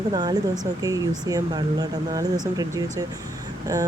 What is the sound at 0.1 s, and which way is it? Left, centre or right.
Speech, centre.